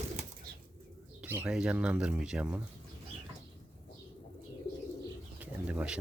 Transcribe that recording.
Çok heyecanlandırmayacağım bunu. Kendi başına.